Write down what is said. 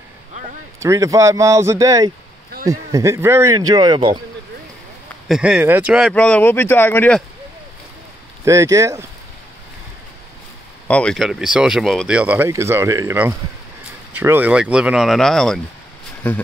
All right. 3 to 5 miles a day. Hell yeah. Very enjoyable. That's right, brother. We'll be talking with you. Take care. Always got to be sociable with the other hikers out here, you know. It's really like living on an island.